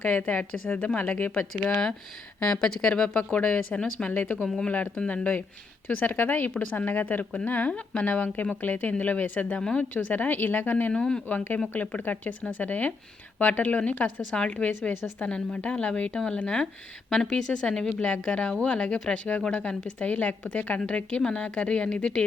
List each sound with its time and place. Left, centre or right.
0.0 s a woman's voice: left
1.7 s a woman's voice: centre; by 4.4 s left
4.4 s a woman's voice: centre
4.9 s a woman's voice: left
9.6 s a woman's voice: centre
9.9 s speech: left
10.9 s a woman's voice: centre
11.3 s a woman's voice: left; by 17.8 s centre
17.8 s a woman's voice: left